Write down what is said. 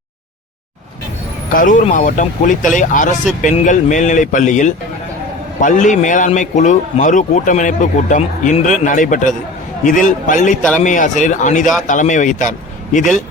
கரூர் மாவட்டம் குளித்தலை அரசு பெண்கள் மேல்நிலைப் பள்ளியில் பள்ளி மேலாண்மை குழு மறு கூட்டமைப்பு கூட்டம் இன்று நடைபெற்றது. இதில் பள்ளி தலைமை ஆசிரியர் அனிதா தலைமை வகித்தார். இதில்